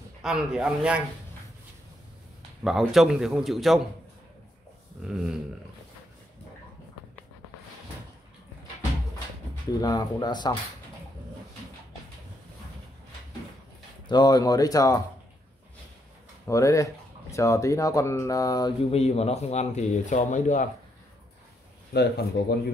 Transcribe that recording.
Ăn thì ăn nhanh, bảo trông thì không chịu trông. Pila cũng đã xong. Rồi ngồi đấy chờ. Ngồi đấy đi. Chờ tí nữa con Yumi mà nó không ăn thì cho mấy đứa ăn. Đây phần của con Yumi.